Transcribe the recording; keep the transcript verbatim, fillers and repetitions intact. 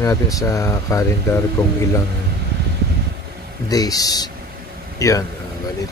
Natin sa calendar kung ilang days. Yan, uh, bali.